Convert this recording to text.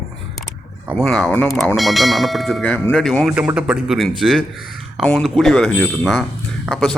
அவனை மாதிரி தான் நானும் படிச்சிருக்கேன். முன்னாடி உன்கிட்ட மட்டும் படிப்பு இருந்துச்சு, அவன் வந்து கூலி வேலை செஞ்சுட்டு இருந்தான். அப்போ.